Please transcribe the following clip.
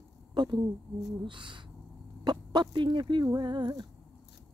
Bubbles. Pop popping everywhere.